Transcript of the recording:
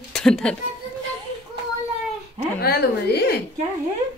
Hello भाई, क्या है?